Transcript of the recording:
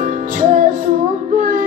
Chesum.